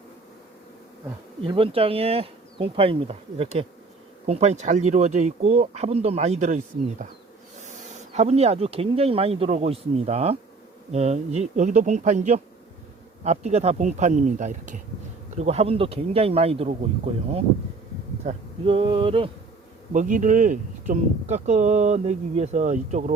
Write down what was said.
1번 장의 봉판입니다. 이렇게 봉판이 잘 이루어져 있고 화분도 많이 들어 있습니다. 화분이 아주 굉장히 많이 들어오고 있습니다. 여기도 봉판이죠. 앞뒤가 다 봉판입니다. 이렇게. 그리고 화분도 굉장히 많이 들어오고 있고요. 자, 이거를 먹이를 좀 깎아내기 위해서 이쪽으로.